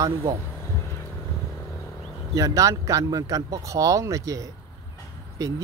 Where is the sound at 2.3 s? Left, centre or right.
Right.